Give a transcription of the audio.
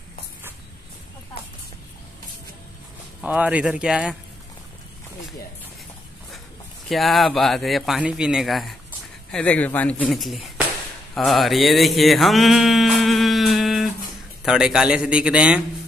और इधर क्या है, क्या बात है, ये पानी पीने का है, ये देखिए पानी पीने के लिए। और ये देखिए हम थोड़े काले से दिख रहे हैं।